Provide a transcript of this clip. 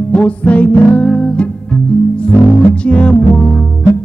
Ô Seigneur, soutiens-moi.